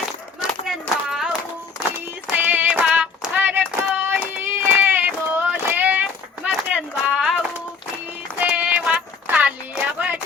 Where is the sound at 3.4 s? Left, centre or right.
Right.